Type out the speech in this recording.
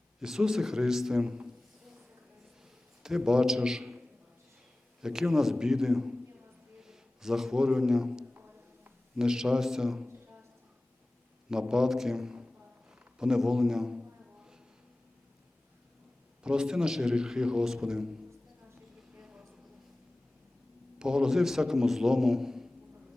Ісусе Христе, Ти бачиш, які в нас біди, захворювання, нещастя, нападки, поневолення. Прости наші гріхи, Господи. Погрози всякому злому.